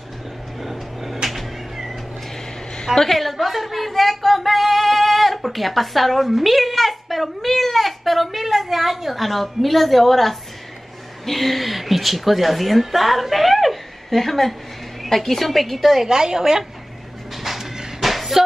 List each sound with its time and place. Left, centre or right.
0.6 s cat: centre
2.9 s a sound: centre
11.2 s a woman's voice: centre
16.1 s a woman's voice: right
17.4 s a sound: centre
18.0 s music: centre